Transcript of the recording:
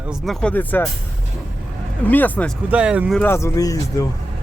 Знаходиться местность, куди я ні разу не їздив.